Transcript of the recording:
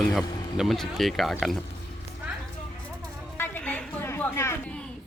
ครับเดี๋ยวมันจะเกะกะกันครับ